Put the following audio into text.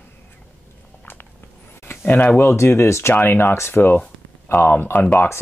And I will do this Johnny Knoxville unboxing.